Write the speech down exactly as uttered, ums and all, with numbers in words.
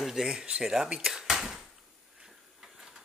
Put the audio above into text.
Es de cerámica.